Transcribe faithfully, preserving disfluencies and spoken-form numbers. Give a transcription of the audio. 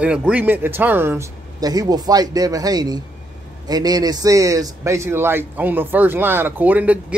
In agreement to terms that he will fight Devin Haney. And then it says basically like on the first line, according to